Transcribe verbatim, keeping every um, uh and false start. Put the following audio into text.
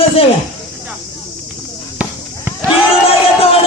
ಸೇವೆ. ಕಿರು ನಾಯಕತ್ವವನ್ನು.